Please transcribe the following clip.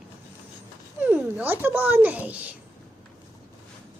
Acaba ne?